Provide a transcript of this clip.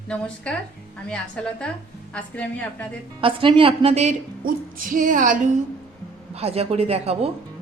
নমস্কার, আমি আশালতা। আজকে আমি আপনাদের উচ্ছে আলু ভাজা করে দেখাবো।